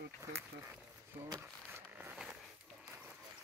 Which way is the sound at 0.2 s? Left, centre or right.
Right.